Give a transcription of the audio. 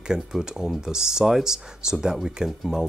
Can put on the sides so that we can mount